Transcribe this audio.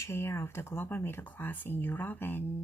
Share of the global middle class in Europe and